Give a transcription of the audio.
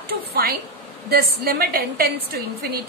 To find this limit n tends to infinity.